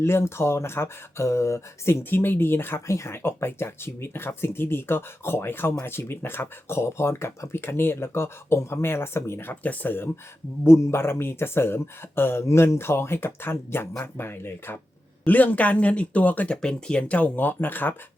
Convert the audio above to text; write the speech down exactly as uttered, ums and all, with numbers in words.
เรื่องทองนะครับเอ่อสิ่งที่ไม่ดีนะครับให้หายออกไปจากชีวิตนะครับ สิ่งที่ดีก็ขอให้เข้ามาชีวิตนะครับ ขอพรกับพระพิฆเนศแล้วก็องค์พระแม่ลักษมีนะครับ จะเสริมบุญบารมีจะเสริมเอ่อเงินทองให้กับท่านอย่างมากมายเลยครับ เรื่องการเงินอีกตัวก็จะเป็นเทียนเจ้าเงาะนะครับ